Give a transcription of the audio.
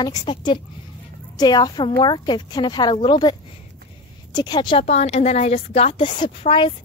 Unexpected day off from work. I've kind of had a little bit to catch up on, and then I just got the surprise.